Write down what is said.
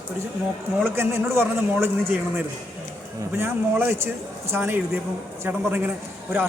ഒരു മോൾക്ക് എന്നോട് പറഞ്ഞത് മോളെ ഇന്ന് ചെയ്യണമെന്നായിരുന്നു. അപ്പോൾ ഞാൻ മോളെ വെച്ച് സാധനം എഴുതിയപ്പം ചേട്ടൻ പറഞ്ഞിങ്ങനെ ഒരു.